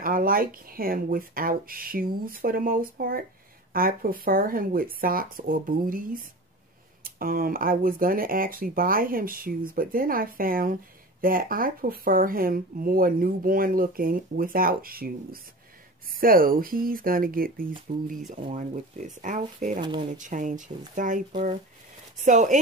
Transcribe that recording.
I like him without shoes for the most part. I prefer him with socks or booties. I was going to actually buy him shoes, but then I found that I prefer him more newborn looking without shoes. So he's going to get these booties on with this outfit. I'm going to change his diaper. So